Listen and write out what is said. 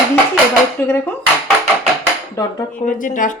দিয়েছি। এবার একটু এরকম ডট ডট করে যে ডাস্ট।